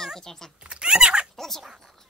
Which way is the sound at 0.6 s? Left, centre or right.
Right.